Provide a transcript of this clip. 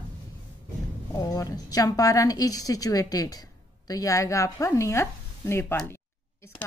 और Champaran is situated, तो ये आएगा आपका नियर नेपाल। इसका।